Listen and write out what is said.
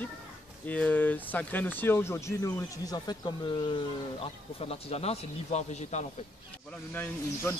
Et sa graine aussi, aujourd'hui, nous on l'utilise en fait comme pour faire de l'artisanat, c'est de l'ivoire végétal en fait. Voilà, nou néna une zone.